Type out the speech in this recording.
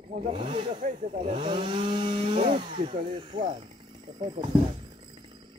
Można powiedzieć, że hejty, ale to ruski, to jest słab. To po co mi tak?